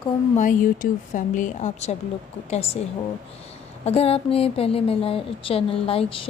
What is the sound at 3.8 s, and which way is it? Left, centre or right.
Speech, left.